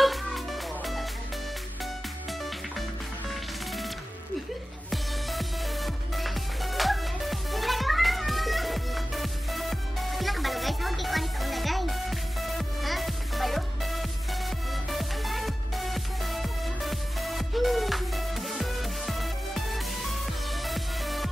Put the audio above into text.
Sila kabalo guys, how kay kuan sa una guys? Ha? Kabalo?